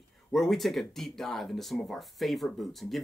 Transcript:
where we take a deep dive into some of our favorite boots and give